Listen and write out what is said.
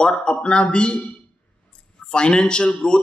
और अपना भी फाइनेंशियल ग्रोथ।